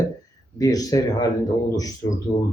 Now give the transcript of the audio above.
Bir seri halinde oluşturduğum.